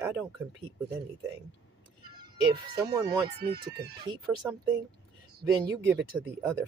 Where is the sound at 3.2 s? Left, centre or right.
Right.